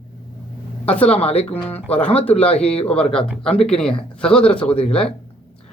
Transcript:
அஸ்ஸலாமு அலைக்கும் வரஹமத்துல்லாஹி வபரகாத்து. அன்பிக்கினிய சகோதர சகோதரிகளே,